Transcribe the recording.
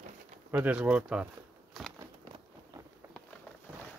Pe dezvoltare.